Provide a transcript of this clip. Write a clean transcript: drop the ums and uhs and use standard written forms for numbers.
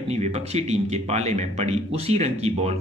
अपनी विपक्षी टीम के पाले में पड़ी उसी रंग की बॉल।